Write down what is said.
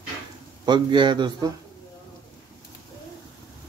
पक गया है दोस्तों।